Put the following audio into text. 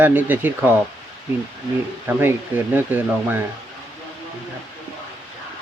ด้านนี้จะชิดขอบมีทำให้เกิดเนื้อเกินออกมานะครับ